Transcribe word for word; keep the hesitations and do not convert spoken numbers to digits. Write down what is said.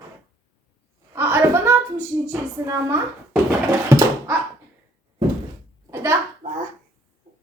Aa, arabanı atmışsın içerisine ama. Aa. Hadi. Bak.